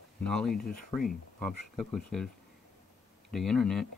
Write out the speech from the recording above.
Knowledge is free. Bob Scuffo says the internet